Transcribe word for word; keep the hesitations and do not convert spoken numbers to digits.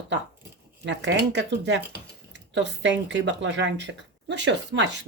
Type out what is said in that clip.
М'якеньке тут де товстенький баклажанчик. Ну що, смачно.